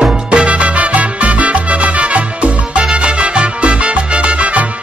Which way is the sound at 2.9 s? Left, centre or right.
Right.